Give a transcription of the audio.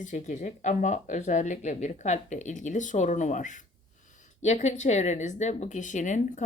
Çekecek ama özellikle bir kalple ilgili sorunu var. Yakın çevrenizde bu kişinin